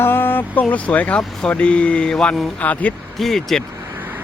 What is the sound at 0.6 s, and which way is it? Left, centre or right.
Speech, left.